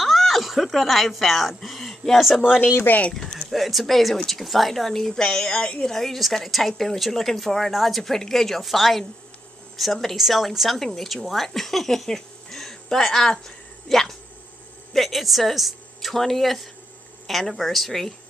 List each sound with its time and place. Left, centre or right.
0.0 s speech: centre
3.1 s speech: centre
3.4 s a woman's voice: centre